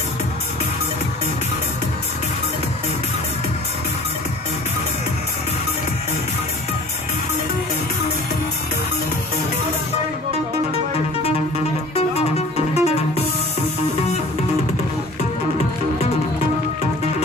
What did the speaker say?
(no speech)